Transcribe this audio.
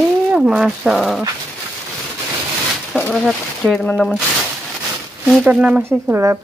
Iya, masa kok rasa gede teman-teman. Ini karena masih gelap.